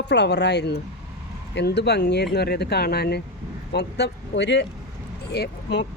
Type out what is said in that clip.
ഫ്ലവറായിരുന്നു. എന്ത് ഭംഗിയായിരുന്നു അറിയാം ഇത് കാണാൻ. മൊത്തം ഒരു.